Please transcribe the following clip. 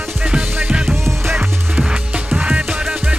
Up in the place and move it. Time for the